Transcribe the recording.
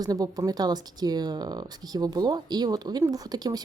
Бо пам'ятала, скільки його було. І от він був таким.